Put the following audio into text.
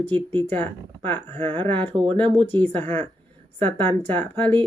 Citti ca pahārādo namucī saha. Satañca